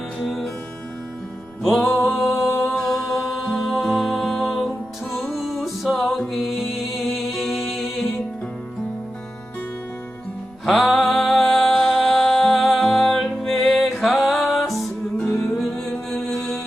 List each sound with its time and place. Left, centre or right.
0.2 s music: centre
1.6 s music: centre
10.7 s music: centre